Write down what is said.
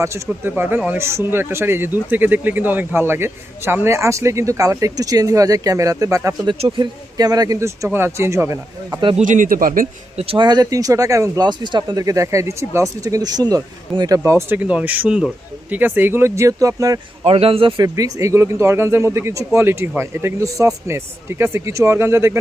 Purchase করতে পারবেন। অনেক সুন্দর একটা শাড়ি। এই যে দূর থেকে দেখলে কিন্তু অনেক ভালো লাগে, সামনে আসলে কিন্তু কালারটা একটু চেঞ্জ হয়ে যায় ক্যামেরাতে, বাট আপনাদের চোখের ক্যামেরা কিন্তু তখন আর চেঞ্জ হবে না, আপনারা বুঝে নিতে পারবেন। তো 6300 টাকা। এবং ব্লাউজ পিসটা আপনাদেরকে দেখাই দিচ্ছি। ব্লাউজ পিসটা কিন্তু সুন্দর এবং এটা ব্লাউজটা কিন্তু অনেক সুন্দর, ঠিক আছে। এগুলো যেহেতু আপনার অর্গানজা ফেব্রিক্স, এগুলো কিন্তু অর্গানজার মধ্যে কিছু কোয়ালিটি হয়, এটা কিন্তু সফটনেস, ঠিক আছে। কিছু অর্গানজা দেখবেন।